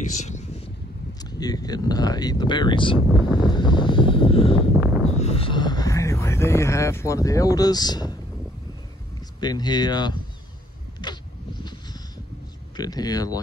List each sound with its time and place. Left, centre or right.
0.0 s vehicle: left
1.2 s speech: centre
3.4 s vehicle: centre
5.0 s speech: left
9.4 s speech: centre
11.0 s a sound: centre
12.7 s speech: centre